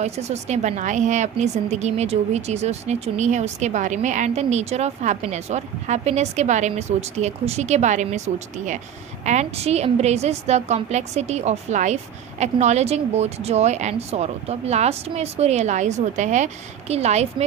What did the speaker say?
Choices उसने बनाए हैं अपनी ज़िंदगी में, जो भी चीज़ें उसने चुनी है उसके बारे में, and the nature of happiness, और हैप्पीनेस के बारे में सोचती है, खुशी के बारे में सोचती है। And she embraces the complexity of life, acknowledging both joy and sorrow. तो अब लास्ट में इसको रियलाइज़ होता है कि लाइफ में।